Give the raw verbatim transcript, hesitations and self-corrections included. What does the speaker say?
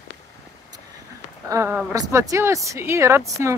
Расплатилась и радостно.